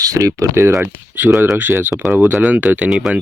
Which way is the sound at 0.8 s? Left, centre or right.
Right.